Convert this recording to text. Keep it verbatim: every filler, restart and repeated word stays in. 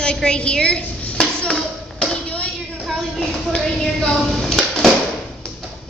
Like right here. So when you do it, you're gonna probably put your foot right here and go.